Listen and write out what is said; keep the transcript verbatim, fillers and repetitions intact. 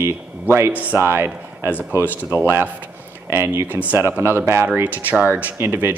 Right side as opposed to the left. And you can set up another battery to charge individual.